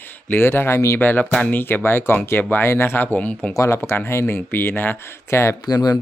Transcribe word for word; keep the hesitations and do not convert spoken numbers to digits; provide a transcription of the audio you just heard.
หรือถ้าใครมีใบรับประกันนี้เก็บไว้กล่องเก็บไว้นะครับผมผมก็รับประกันให้ หนึ่ง ปีนะฮะแค่เพื่อนเพื่อน